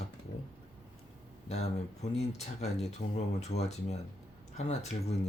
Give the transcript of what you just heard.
갖고, 그다음에 본인 차가 이제 너무 좋아지면 하나 들고 있는.